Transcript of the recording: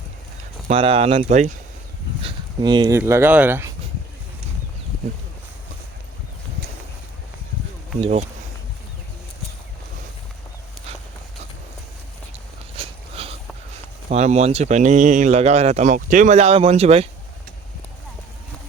મારા આનંદભાઈ ની લગાવે. જો, મારા મોનસીભાઈની લગાવે તમાકુ. કેવી મજા આવે મોનસીભાઈ?